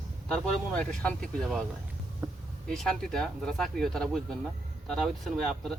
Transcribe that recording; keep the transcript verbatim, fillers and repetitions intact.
তারপরে মনে হয় একটা শান্তি খুঁজে পাওয়া যায়। এই শান্তিটা যারা চাকরি হয় তারা বুঝবেন না, তারা হইতেছেন ভাই আপনার।